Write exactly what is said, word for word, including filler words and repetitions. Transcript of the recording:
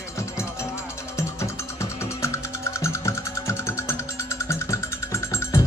(no speech)